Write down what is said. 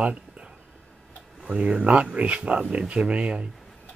Or you're not responding to me. I